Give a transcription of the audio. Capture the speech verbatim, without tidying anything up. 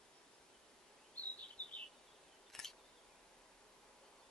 (no speech)